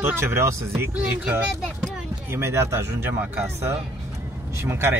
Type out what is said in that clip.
Tot ce vreau să zic e că imediat ajungem acasă și mâncarea.